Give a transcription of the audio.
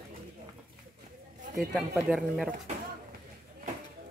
Kita ang pader ni Mero.